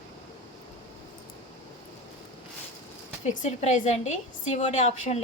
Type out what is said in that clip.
Fixed price అండి, COD option.